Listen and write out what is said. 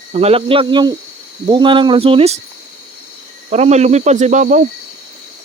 Nangalaglag yung bunga ng lansones. Parang may lumipad sa ibabaw.